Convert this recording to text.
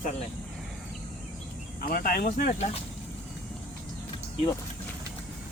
चाललाय, आम्हाला टाइमच नाही भेटला. ही बघ.